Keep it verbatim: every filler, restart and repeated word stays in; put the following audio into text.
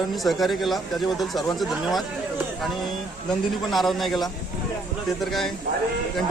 सर्वांनी सहकार्य केला, त्याच्याबद्दल सर्वांचे धन्यवाद. आणि नंदिनी पण नाराज नाही केला, ते तर काय.